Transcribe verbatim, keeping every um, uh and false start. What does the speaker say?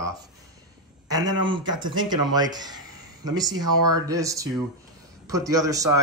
Off. And then I got to thinking, I'm like, let me see how hard it is to put the other side.